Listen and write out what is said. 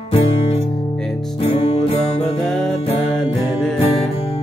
It's no longer that I live it.